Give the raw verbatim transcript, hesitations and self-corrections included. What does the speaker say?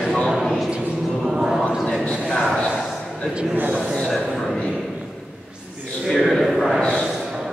Help me to move on the next task that you have set for me. Spirit of Christ,